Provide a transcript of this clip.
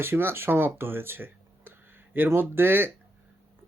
সীমা সমাপ্ত হয়েছে। এর মধ্যে।